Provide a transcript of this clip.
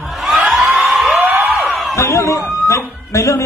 ในเรื่องนี้